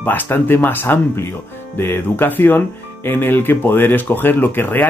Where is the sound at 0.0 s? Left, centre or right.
Left.